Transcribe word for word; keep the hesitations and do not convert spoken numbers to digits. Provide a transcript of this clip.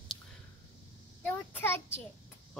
Don't touch it.